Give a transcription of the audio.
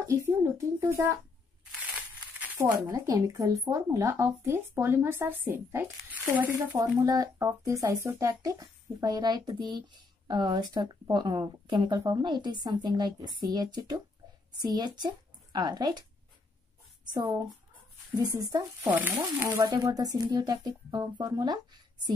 If you look into the formula, chemical formula of these polymers are same, right? So what is the formula of this isotactic? If I write the chemical formula, it is something like this: CH2, CHR, right? So this is the formula. And what about the syndiotactic formula?